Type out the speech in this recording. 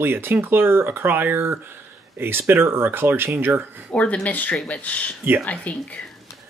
A tinkler, a crier, a spitter, or a color changer. Or the mystery witch. Yeah. I think.